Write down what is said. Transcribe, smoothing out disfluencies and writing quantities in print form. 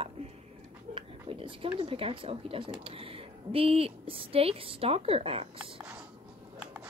Wait, does he come with a pickaxe? Oh, he doesn't. The Steak Stalker Axe.